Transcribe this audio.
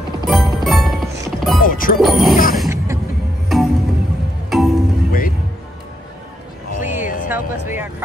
Oh, a triple. Got it. Wait. Please help us. We are.